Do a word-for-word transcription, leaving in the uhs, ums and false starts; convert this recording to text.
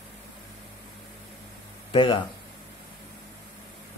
Pega.